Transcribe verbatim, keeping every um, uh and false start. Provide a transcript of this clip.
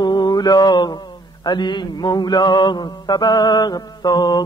مولا علی مولا سبب.